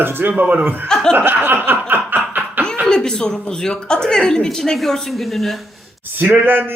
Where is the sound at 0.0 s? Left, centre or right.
Right.